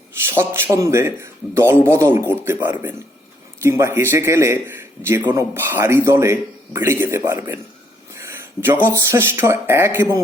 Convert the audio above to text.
স্বচ্ছন্দে দলবদল করতে পারবেন, কিংবা হেসে খেলে যে কোনো ভারী দলে ভিড়ে যেতে পারবেন। জগৎশ্রেষ্ঠ এক এবং